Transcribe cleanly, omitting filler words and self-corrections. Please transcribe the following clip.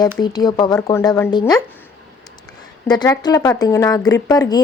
PTO power கொண்ட வண்டிங்க. இந்த டிராக்டரில் பார்த்தீங்கன்னா கிரிப்பர் கீர்.